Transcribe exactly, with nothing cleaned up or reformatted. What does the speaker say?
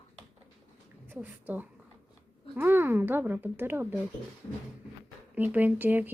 Co to? A, dobra, będę robił. Niech będzie.